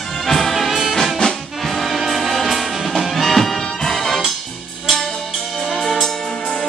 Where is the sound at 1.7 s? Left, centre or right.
Centre.